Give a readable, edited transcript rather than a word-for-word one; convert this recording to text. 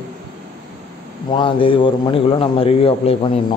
3ஆந்தேதி 1 மணிக்குள்ளே நம்ம review apply பண்ணிடணும்.